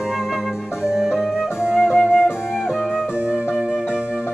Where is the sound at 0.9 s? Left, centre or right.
Centre.